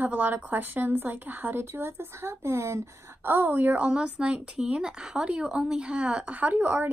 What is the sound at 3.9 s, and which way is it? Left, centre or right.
Speech, centre.